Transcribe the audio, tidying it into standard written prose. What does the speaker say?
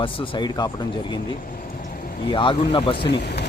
Bus side కాపడం జరిగింది. ఈ ఆగున్న బస్సుని